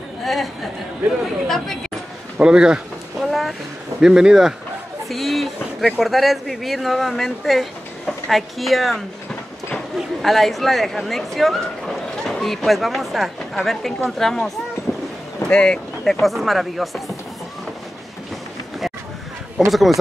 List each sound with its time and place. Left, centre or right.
0.2 s chatter: centre
2.3 s a sound: centre
3.3 s vehicle: centre
4.0 s speech: centre
14.9 s a sound: left
15.4 s speech: centre
19.7 s speech: centre